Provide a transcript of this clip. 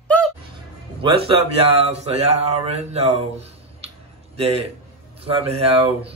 What's up, y'all? So y'all already know that Tommy have.